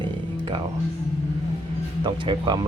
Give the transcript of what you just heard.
นี่เกา ต้องใช้ความ